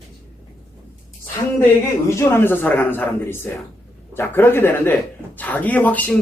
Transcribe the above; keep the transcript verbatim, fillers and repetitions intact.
상대에게 의존하면서 살아가는 사람들이 있어요. 자, 그렇게 되는데 자기 확신.